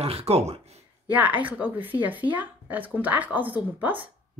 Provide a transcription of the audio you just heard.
Aan gekomen? Ja, eigenlijk ook weer via via. Het komt eigenlijk altijd op mijn pad.